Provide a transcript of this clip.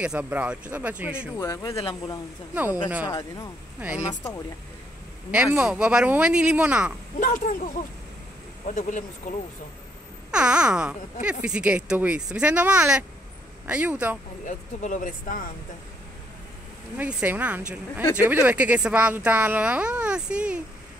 Che si abbraccia, si abbraccia Quelli due, quelli dell'ambulanza. sono No, uno. Abbracciati, no? È una storia. E mo, vuoi fare un momento di limonata? Un altro ancora. Guarda, quello è muscoloso. Ah, che fisichetto questo. Mi sento male? Aiuto. È tutto bello prestante. Ma chi sei, un angelo? Hai capito perché che si fa tutta la... Ah, sì.